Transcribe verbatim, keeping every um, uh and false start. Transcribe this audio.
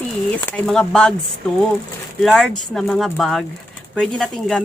Sis, ay mga bags to. Large na mga bag. Pwede natin gamitin.